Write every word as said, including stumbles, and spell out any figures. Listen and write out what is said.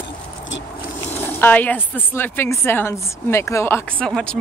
Ah yes, the slurping sounds make the walk so much